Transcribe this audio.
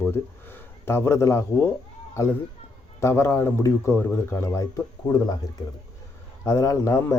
போது தவறுதலாகவோ அல்லது தவறான முடிவுக்கோ வருவதற்கான வாய்ப்பு கூடுதலாக இருக்கிறது. அதனால் நாம்.